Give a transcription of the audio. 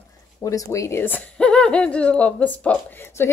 what his weight is. I just love this pup. So